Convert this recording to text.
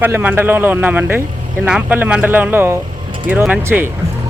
నాంపల్లి మండలంలో ఉన్నామండి. ఈ నాంపల్లి మండలంలో ఈరోజు మంచి